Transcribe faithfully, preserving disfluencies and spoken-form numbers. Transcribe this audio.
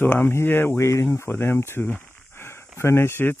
So I'm here waiting for them to finish it.